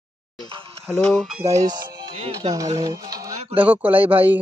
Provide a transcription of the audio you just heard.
Hello guys, क्या हाल है? देखो कोलाई भाई।